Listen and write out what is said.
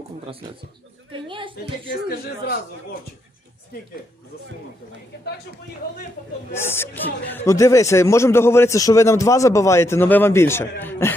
Трансляцію. Конечно, я чую. Скажи зразу, Вовчик, скільки засунути? Ну дивися, можемо договоритися, що ви нам два забиваєте, але ми вам більше.